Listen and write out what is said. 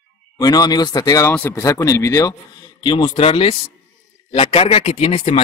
Bueno, amigos estratega, vamos a empezar con el video. Quiero mostrarles la carga que tiene este